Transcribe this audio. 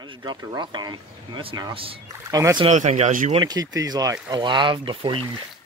I just dropped a rock on them, and that's nice. Oh, and that's another thing, guys. You want to keep these like alive before you